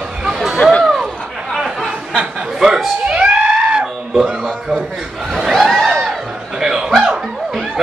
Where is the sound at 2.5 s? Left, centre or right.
Centre.